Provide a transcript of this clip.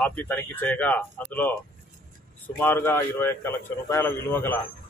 ఆపి తనిఖీ చేయగా అందులో సుమారుగా 21 లక్షల రూపాయల విలువ గల